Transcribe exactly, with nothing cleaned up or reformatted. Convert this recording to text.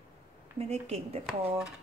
ไม่ได้เก่งแต่พอ